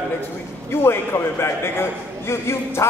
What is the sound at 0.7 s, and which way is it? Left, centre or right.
A man's voice, left.